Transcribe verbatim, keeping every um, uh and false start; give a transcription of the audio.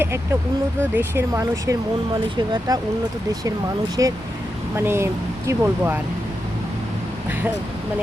একটা উন্নত দেশের মানুষের মন মানসিকতা, উন্নত দেশের মানুষের মানে কি বলবো আর, মানে।